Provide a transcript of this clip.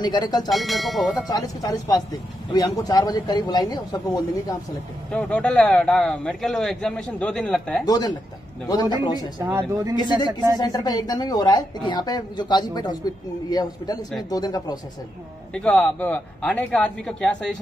नहीं करे। कल 40 लड़कों को हुआ था, 40 के 40 पास थे। अभी हमको 4 बजे करीब बुलाएंगे और सबको बोल देंगे कि आप सेलेक्टेड। तो total medical examination 2 दिन लगता है? 2 दिन लगता है, 2 दिन का प्रोसेस है। हाँ, 2 दिन। किसी सेंटर पे एक दिन में भी हो रहा है, लेकिन यहाँ पे जो काजीपेट हॉस्पिटल, ये हॉस्पिटल, इसमें 2 दिन का प्रोसेस है। ठीक है, अब आने का आदमी को क्या सजेशन?